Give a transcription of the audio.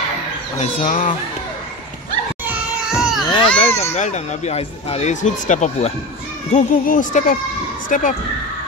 Aiza. Yeah, well done, well done. अभी Arez खुद step up हुआ। Go, go, go, step up, step up.